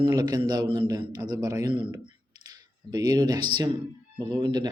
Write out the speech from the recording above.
ങ്ങളൊക്കെ എന്താവുന്നുണ്ട്, അത് പറയുന്നുണ്ട്. അപ്പോൾ ഈ ഒരു രഹസ്യം, വുളൂഇന്റെ.